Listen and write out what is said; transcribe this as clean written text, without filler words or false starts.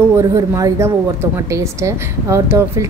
ஒரு ஒரு மாதிரி தான் ஒவ்வொருத்தவங்க டேஸ்ட்டு. ஒருத்தவங்க.